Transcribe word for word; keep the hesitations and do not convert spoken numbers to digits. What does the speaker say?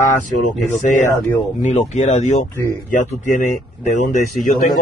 O lo que Ni lo sea, quiera Dios. Ni lo quiera Dios, Sí. ya tú tienes de dónde decir. Yo tengo.